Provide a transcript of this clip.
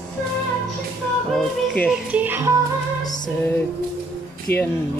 Okey. Sekian.